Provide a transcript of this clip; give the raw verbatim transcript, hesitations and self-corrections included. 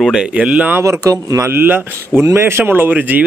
എല്ലാവർക്കും നല്ല ഉന്മേഷമുള്ള ഒരു ജീവിതം.